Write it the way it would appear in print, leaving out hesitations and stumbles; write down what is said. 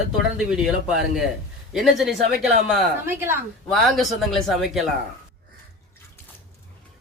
தொடர்ந்து வீடியோல பாருங்க. என்ன சரி, சமைக்கலாமா? சமைக்கலாம். வாங்க சொந்தங்களை, சமைக்கலாம்.